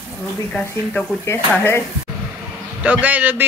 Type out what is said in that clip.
अभी का सीन तो कुछ ऐसा है। तो गाइस अभी।